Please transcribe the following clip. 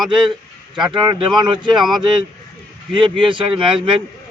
আমাদের charter demand হচ্ছে আমাদের PF ESI management.